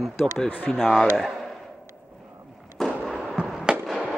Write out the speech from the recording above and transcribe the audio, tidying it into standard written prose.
Doppelfinale.